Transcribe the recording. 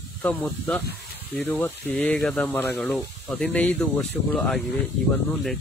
ಸುತ್ತಮುತ್ತ ಇರುವ ತೇಗದ ಮರಗಳು 15 ವರ್ಷಗಳು ಆಗಿವೆ. ಇವನ್ನು.